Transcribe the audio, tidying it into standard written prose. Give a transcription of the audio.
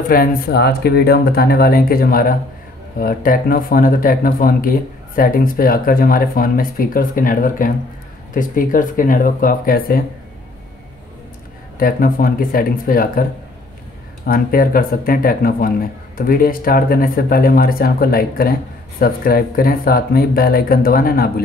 Friends, आज के video में बताने वाले हैं कि जो हमारा टेक्नो फ़ोन है तो टेक्नो फ़ोन की सेटिंग्स पे जाकर जो हमारे फ़ोन में स्पीकर्स के नेटवर्क हैं तो स्पीकर्स के नेटवर्क को आप कैसे टेक्नो फ़ोन की सेटिंग्स पे जाकर अनपेयर कर सकते हैं टेक्नो फ़ोन में। तो वीडियो स्टार्ट करने से पहले हमारे चैनल को लाइक करें, सब्सक्राइब करें, साथ में ही बेल आइकन दबाना ना भूलें।